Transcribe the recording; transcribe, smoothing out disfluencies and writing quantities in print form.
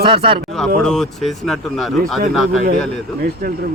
Sir అప్పుడు చేసినట్టున్నారు, అది నాకు ఐడియా లేదు.